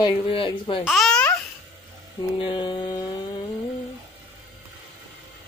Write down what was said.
Bye, kiss bye. No.